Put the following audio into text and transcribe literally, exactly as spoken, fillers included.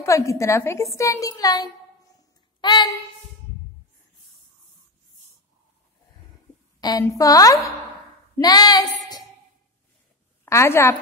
ऊपर की तरफ एक standing line. N, N for nest. आज आप।